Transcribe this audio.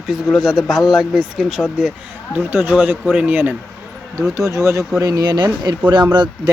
পিসগুলো যাদের ভালো লাগবে স্ক্রিনশট দিয়ে দ্রুত যোগাযোগ করে নিয়ে নেন, দ্রুত যোগাযোগ করে নিয়ে নেন। এরপরে আমরা।